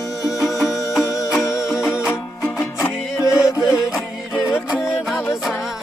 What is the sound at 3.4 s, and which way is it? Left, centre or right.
Music, left.